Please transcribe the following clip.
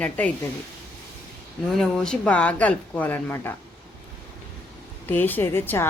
అవుతుంది. నూనె పోసి బాగా కలుపుకోవాలన్నమాట. టేస్ట్ అయితే చాలా.